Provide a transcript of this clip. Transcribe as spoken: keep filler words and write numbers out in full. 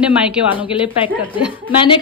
मायके वालों के लिए पैक कर दिया मैंने।